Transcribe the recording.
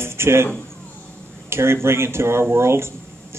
Chad and Carrie bring into our world.